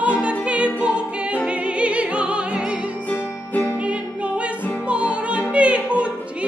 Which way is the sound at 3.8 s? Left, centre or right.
Centre.